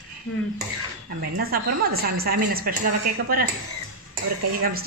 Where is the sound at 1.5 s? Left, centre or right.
Right.